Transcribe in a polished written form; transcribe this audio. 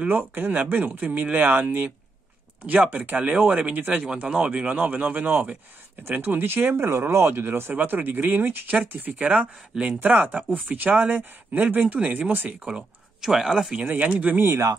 Che non è avvenuto in 1000 anni. Già perché alle ore 23:59,999 del 31 dicembre l'orologio dell'osservatorio di Greenwich certificherà l'entrata ufficiale nel XXI secolo, cioè alla fine degli anni 2000.